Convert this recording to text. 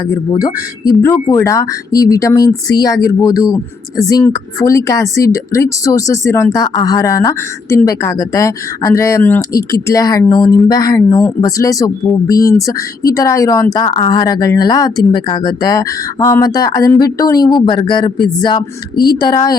ಆಗಿರ್ಬೋದು, ಇಬ್ಬರೂ ಕೂಡ ಈ ವಿಟಮಿನ್ ಸಿ ಆಗಿರ್ಬೋದು, zinc, folic acid rich sources ಇರೋಂಥ ಆಹಾರನ ತಿನ್ನಬೇಕಾಗತ್ತೆ. ಅಂದರೆ ಈ ಕಿತ್ತಳೆ ಹಣ್ಣು, ನಿಂಬೆಹಣ್ಣು, ಬಸಳೆ ಸೊಪ್ಪು, ಬೀನ್ಸ್ ಈ ಥರ ಇರೋವಂಥ ಆಹಾರಗಳನ್ನೆಲ್ಲ ತಿನ್ನಬೇಕಾಗತ್ತೆ. ಮತ್ತು ಅದನ್ನು ಬಿಟ್ಟು ನೀವು ಬರ್ಗರ್, ಪಿಜ್ಜಾ ಈ ಥರ.